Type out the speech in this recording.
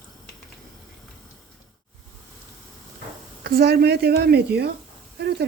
Kızarmaya devam ediyor. Arada